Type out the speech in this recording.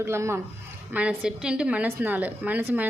இருக்கலாமா? Minus 8 into minus 4, minus minus.